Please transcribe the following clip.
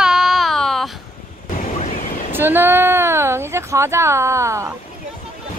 준흥, 이제 가자.